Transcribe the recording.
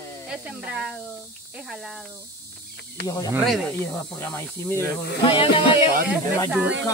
He sembrado, he jalado. Y yo redes. Y yo programa ahí sí, mire, es mayuca.